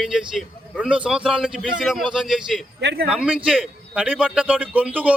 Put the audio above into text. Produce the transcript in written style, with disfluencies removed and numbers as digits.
చేసి 2 సంవత్సరాల నుంచి బీసీల మోసం చేసి నమ్మించి తడిబట్టతోటి గొంతు.